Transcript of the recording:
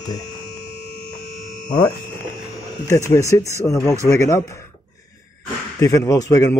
There. Alright, that's where it sits on a Volkswagen Up. Different Volkswagen.